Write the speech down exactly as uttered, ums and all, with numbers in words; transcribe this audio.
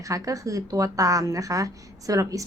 นะคะก็คือตัวตามนะคะสำหรับ